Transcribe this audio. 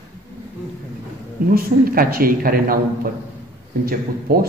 Nu sunt ca cei care n-au început postul.